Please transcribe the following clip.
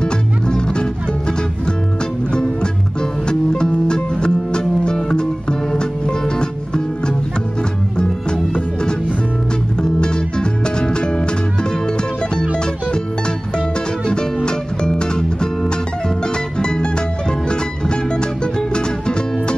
(no speech)